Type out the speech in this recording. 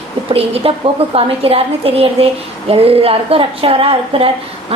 இப்படி எங்கிட்ட போக்கு காமிக்கிறார்னு தெரியறது. எல்லாருக்கும் ரட்சகரா இருக்கிறார்.